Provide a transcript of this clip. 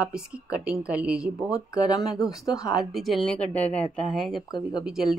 आप इसकी कटिंग कर लीजिए। बहुत गर्म है दोस्तों, हाथ भी जलने का डर रहता है जब कभी कभी जल्दी।